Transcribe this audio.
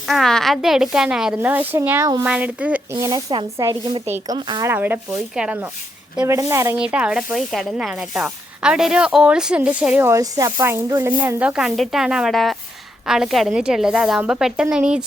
അതെടുക്കാനായിരുന്നു. പക്ഷെ ഞാൻ ഉമ്മാന്റെ അടുത്ത് ഇങ്ങനെ സംസാരിക്കുമ്പോഴത്തേക്കും ആളവിടെ പോയി കിടന്നു. ഇവിടെ നിന്ന് ഇറങ്ങിയിട്ട് അവിടെ പോയി കിടന്നാണ് കേട്ടോ. അവിടെ ഒരു ഓൾസ് ഉണ്ട്, ചെറിയ ഓൾസ്. അപ്പോൾ അതിന്റെ ഉള്ളിൽ നിന്ന് എന്തോ കണ്ടിട്ടാണ് അവിടെ ആൾ കിടന്നിട്ടുള്ളത്. അതാകുമ്പോൾ പെട്ടെന്ന് എണീച്ച്.